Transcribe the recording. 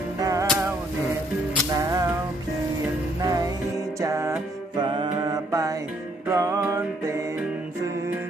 หนาวเหน็บหนาวเพียงไหนจะฝ่าไป ร้อนเป็นฟืน